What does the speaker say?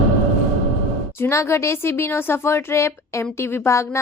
જૂનાગઢ એસીબીનો સફળ trap, MT વિભાગના.